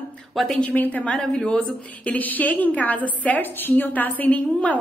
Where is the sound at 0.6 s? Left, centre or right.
Left.